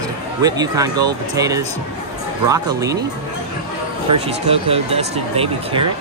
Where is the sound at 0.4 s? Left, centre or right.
Centre.